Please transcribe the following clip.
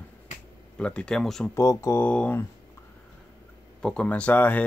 Platiquemos un poco de mensaje.